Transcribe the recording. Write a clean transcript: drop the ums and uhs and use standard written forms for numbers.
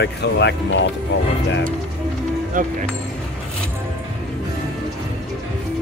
Collect multiple of them. Okay.